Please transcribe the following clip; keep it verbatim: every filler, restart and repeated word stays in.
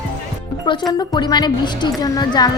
প্রচণ্ড পরিমাণে বৃষ্টির জন্য জানলা।